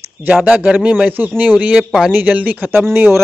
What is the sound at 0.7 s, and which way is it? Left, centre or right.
Speech, right.